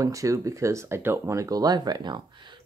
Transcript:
To because I don't want to go live right now.